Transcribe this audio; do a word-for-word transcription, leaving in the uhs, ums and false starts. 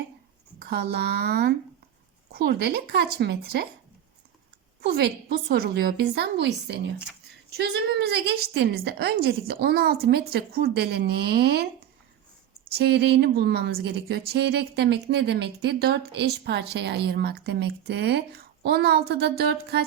Kalan kurdele kaç metre? Bu ve bu soruluyor bizden, bu isteniyor. Çözümümüze geçtiğimizde öncelikle on altı metre kurdelenin çeyreğini bulmamız gerekiyor. Çeyrek demek ne demekti? dört eş parçaya ayırmak demekti. on altıda dört kaç?